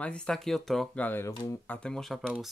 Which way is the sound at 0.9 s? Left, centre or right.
Left.